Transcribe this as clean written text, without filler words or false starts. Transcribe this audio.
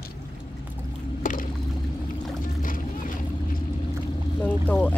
เบิ่งโต